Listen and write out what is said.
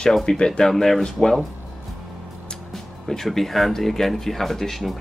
Shelfy bit down there as well, which would be handy again if you have additional